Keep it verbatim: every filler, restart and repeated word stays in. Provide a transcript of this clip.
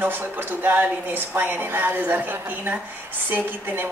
No fue Portugal, ni España, ni nada, es Argentina. Sé que tenemos.